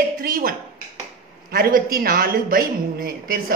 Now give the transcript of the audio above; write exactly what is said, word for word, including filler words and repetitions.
Three one அறுபத்தி நாலு by மூணு பெருசாக.